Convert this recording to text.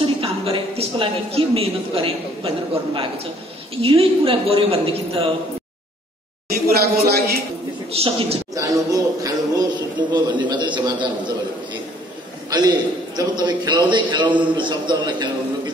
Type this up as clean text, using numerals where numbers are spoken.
काम गरे, त्यसको लागि के मेहनत गरे भनेर गर्नुभएको छ। यही कुरा गर्यो भनेदेखि त यी कुराको लागि सकिन्छ। जानुभयो, खानुभयो, सुत्नुभयो भन्ने मात्रै समाचार हुन्छ भनेपछि, अनि जब तपाईँ खेलाउँदै खेलाउनु, शब्दहरूलाई खेलाउनु।